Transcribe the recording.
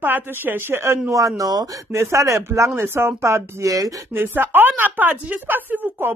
Pas te chercher un noir, non. Ne ça, les blancs ne sont pas bien. Ne ça, on n'a pas dit, je sais pas si vous comprenez.